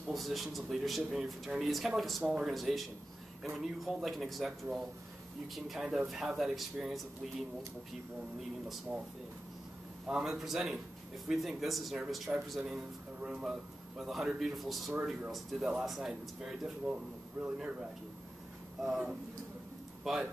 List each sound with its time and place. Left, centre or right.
0.1 s speech: centre
2.2 s a man's voice: centre
2.5 s speech: centre
10.0 s a man's voice: centre
18.8 s a man's voice: centre